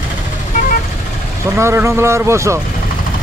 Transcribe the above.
0206 bus.